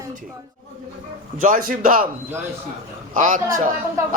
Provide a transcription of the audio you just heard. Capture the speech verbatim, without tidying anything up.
ঠিক। জয় শিবধাম। আচ্ছা।